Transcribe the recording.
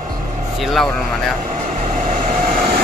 Silau teman-teman ya.